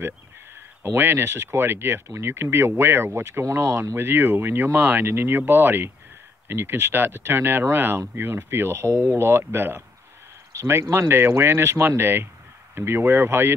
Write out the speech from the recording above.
It. Awareness is quite a gift. When you can be aware of what's going on with you in your mind and in your body, and you can start to turn that around, you're going to feel a whole lot better. So make Monday Awareness Monday and be aware of how you're